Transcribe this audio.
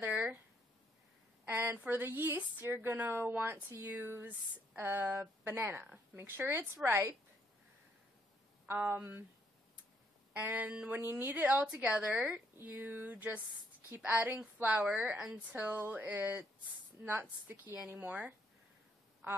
And for the yeast, you're gonna want to use a banana. Make sure it's ripe. And when you knead it all together, you just keep adding flour until it's not sticky anymore.